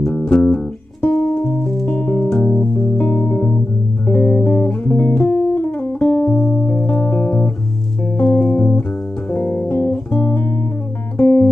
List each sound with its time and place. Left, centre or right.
0.1 s music: centre
4.1 s guitar: left
6.5 s music: left
10.1 s music: centre
11.1 s music: left